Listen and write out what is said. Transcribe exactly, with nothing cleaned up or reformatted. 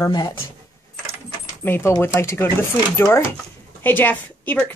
Met. Maple would like to go to the food door. Hey, Jeff. Ebert.